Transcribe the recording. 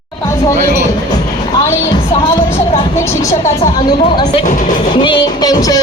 Pass झालेले आणि 6 वर्ष प्राथमिक शिक्षकाचा अनुभव असे मी त्यांचे.